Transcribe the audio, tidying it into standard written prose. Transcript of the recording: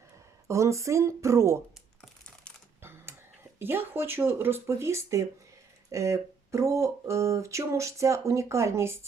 Гонсин Про. Я хочу розповісти про в чому ж ця унікальність.